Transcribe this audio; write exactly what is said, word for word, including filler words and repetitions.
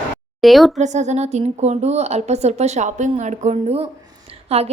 ದೇವ್ರ ಪ್ರಸಾದನ ತಿನ್ಕೊಂಡು ಅಲ್ಪ ಸ್ವಲ್ಪ ಶಾಪಿಂಗ್ ಮಾಡಿಕೊಂಡು ಹಾಗೆ.